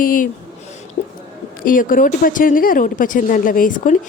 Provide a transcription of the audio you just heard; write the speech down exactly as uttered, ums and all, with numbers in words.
ఈ యొక్క రోటి పచ్చడి ఉందిగా, రోటి పచ్చడి దాంట్లో వేసుకొని.